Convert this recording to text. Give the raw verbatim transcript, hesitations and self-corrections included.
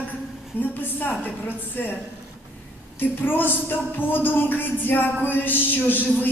Написати про це? Ти просто подумки дякуєш, що живий.